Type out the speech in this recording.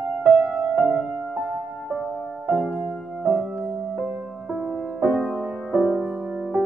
(no speech)